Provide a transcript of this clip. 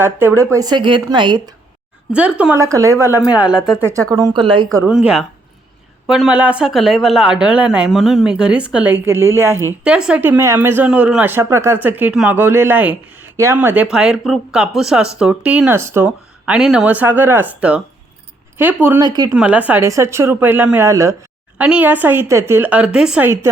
तेवढे पैसे घेत नाहीत. जर तुम्हाला कलईवाला मिळाला तर त्याच्याकडून कलई करून घ्या, पण मला असा कलईवाला आढळला नाही, म्हणून मी घरीच कलई केलेली आहे. त्यासाठी मी ॲमेझॉनवरून अशा प्रकारचं किट मागवलेलं आहे. यामध्ये फायरप्रूफ कापूस असतो, टीन असतो आणि नवसागर असतं. हे पूर्ण किट मला 750 रुपयाला मिळालं आणि या साहित्यातील अर्धे साहित्य.